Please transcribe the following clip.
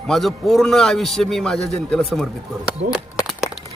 माझं पूर्ण आयुष्य मी माझ्या जनतेला समर्पित करतो.